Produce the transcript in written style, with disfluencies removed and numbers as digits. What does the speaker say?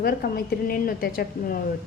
बरं का मैत्रिणींनो त्याच्यात.